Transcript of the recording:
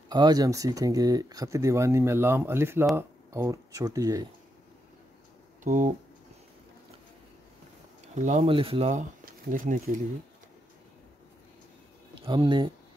आज हम सीखेंगे ख़त दीवानी में लाम अलिफ ला और छोटी ए। तो लाम अलिफ ला लिखने के लिए हमने।